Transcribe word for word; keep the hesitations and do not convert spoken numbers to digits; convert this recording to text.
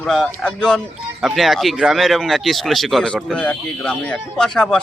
আমরা একজন আপনি একই গ্রামের এবং একই স্কুলে শিক্ষকতা করতেন? একই গ্রামে, একই পাশাপাশি।